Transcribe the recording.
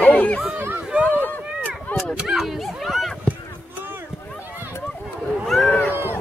Please. Oh, jeez.